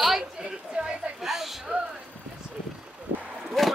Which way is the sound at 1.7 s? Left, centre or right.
Right.